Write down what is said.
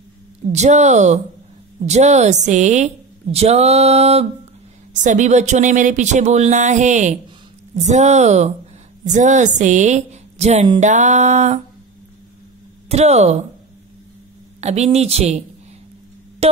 ज, ज से जग। सभी बच्चों ने मेरे पीछे बोलना है। झ, झ से झंडा। त्र, अभी नीचे। ट।